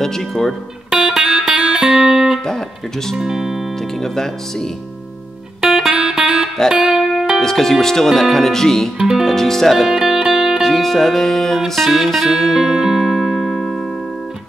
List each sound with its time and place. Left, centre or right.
0.3 s speech: centre
0.9 s music: right
3.2 s speech: centre
4.0 s speech: centre
5.7 s music: centre
7.3 s speech: centre
8.9 s speech: centre
9.2 s speech: centre
9.8 s speech: centre
10.1 s music: centre
10.6 s music: centre